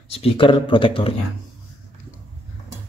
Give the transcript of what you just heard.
speaker protektornya.